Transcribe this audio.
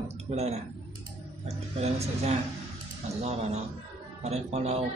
Vào đây này, vào đây nó sẽ ra, bạn join vào nó, vào đây follow.